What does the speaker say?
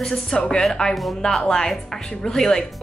This is so good, I will not lie. It's actually really like,